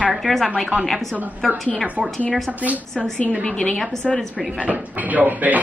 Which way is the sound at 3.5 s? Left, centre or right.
Left.